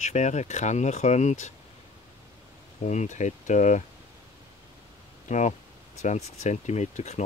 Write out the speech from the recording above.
Schwer erkennen könnt. Und hat ja, 20 cm knapp.